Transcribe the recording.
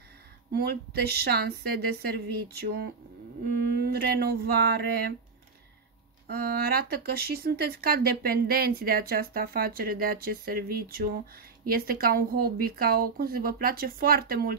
Multe șanse de serviciu, renovare. Arată că și sunteți ca dependenți de această afacere, de acest serviciu. Este ca un hobby, ca o, cum să vă place foarte mult.